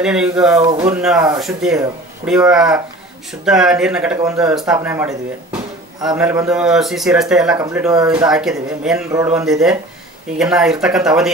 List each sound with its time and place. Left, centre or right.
0.0 s speech: centre
7.6 s speech: centre
8.3 s speech: centre
9.1 s speech: centre
9.5 s speech: centre